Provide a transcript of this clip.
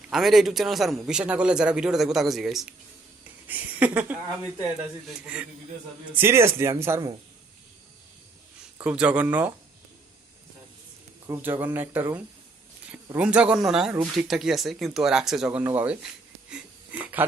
আমি এটা YouTube channel সারমু, বিশ্বাস না করলে যারা ভিডিওটা দেখবো তাকে জিজ্ঞাস। আমি তো এটা দেখবো, ভিডিও ছবি। সিরিয়াসলি আমি সারমু। খুব জঘন্য, খুব জঘন্য একটা রুম। রুম জঘন্য না, রুম ঠিকঠাকই আছে, কিন্তু রাখছে জঘন্যভাবে।